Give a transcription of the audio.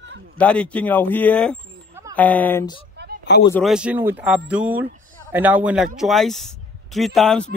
Daddy King out here, and I was racing with Abdul, and I went like twice, three times.